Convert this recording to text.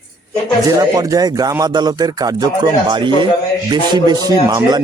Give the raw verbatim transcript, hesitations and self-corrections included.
জেলা পর্যায়ে গ্রাম আদালতের কার্যক্রম বাড়িয়ে বেশি বেশি মামলা।